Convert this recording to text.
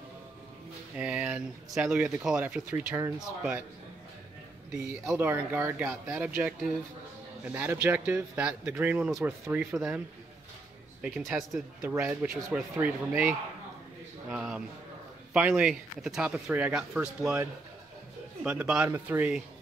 And sadly we had to call it after 3 turns, but the Eldar and Guard got that objective and that objective. That the green one was worth 3 for them. They contested the red, which was worth 3 for me. Finally, at the top of 3, I got first blood, but in the bottom of 3,